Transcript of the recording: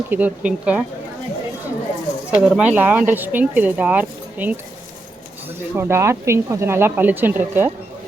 இது ஒரு pink. So அது ஒரு மாதிரி லாவெண்டரிஷ் பிங்க், இது dark pink. So dark pink கொஞ்சம் நல்லா பளிச்சுன்னு இருக்குது.